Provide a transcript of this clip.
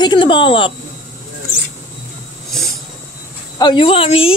Picking the ball up. Oh, you want me?